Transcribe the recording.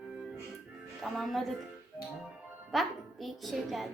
Tamamladık. Bak, bir şey geldi.